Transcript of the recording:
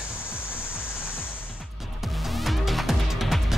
(no speech)